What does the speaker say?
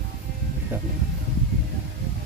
ครับ